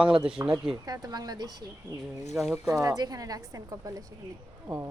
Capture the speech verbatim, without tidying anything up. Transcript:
বাংলাদেশি নাকি? তারা তো বাংলাদেশি। জি, যাই হোক। আল্লাহ যেখানে রাখছেন কপালে সেখানে। ও।